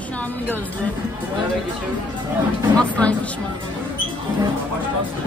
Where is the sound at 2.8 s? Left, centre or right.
Centre.